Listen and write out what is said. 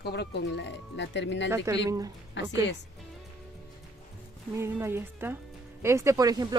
Cobro con la terminal de Clip. Así es. Miren, ahí está. Este, por ejemplo,